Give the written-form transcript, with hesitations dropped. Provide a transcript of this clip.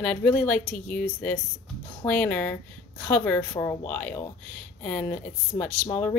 And I'd really like to use this planner cover for a while, and it's much smaller.